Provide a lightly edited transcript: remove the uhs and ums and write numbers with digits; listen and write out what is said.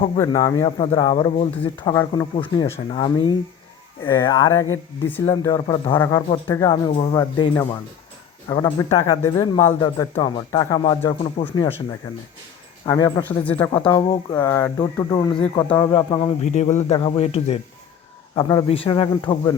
ঠকবেন না, আমি আপনাদের আবারও বলতেছি, ঠকার কোনো প্রশ্নই আসে না। আমি আর আগে দিছিলাম, দেওয়ার পর ধরা খাওয়ার পর থেকে আমি ওভাবে আর দেই না মাল। এখন আপনি টাকা দেবেন, মাল দেওয়ার দায়িত্ব আমার। টাকা মাল দেওয়ার কোনো প্রশ্নই আসে না এখানে। আমি আপনার সাথে যেটা কথা হবো, ডোর টু ডোর অনুযায়ী কথা হবে। আপনাকে আমি ভিডিওগুলো দেখাবো A to Z। আপনারা বিশ্বাস রাখেন, ঠকবেন।